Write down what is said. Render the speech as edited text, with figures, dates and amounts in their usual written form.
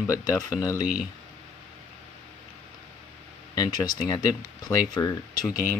But definitely interesting. I did play for 2 games.